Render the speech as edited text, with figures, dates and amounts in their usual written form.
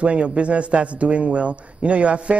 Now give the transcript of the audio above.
When your business starts doing well, you know, your affairs.